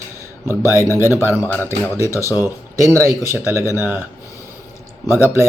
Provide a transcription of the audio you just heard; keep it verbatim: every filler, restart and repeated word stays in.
Magbayad ng ganun para makarating ako dito. So, tinry ko siya talaga na mag-apply.